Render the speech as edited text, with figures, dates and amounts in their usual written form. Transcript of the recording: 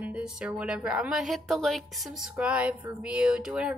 This or whatever. I'm gonna hit the like, subscribe, review, do whatever.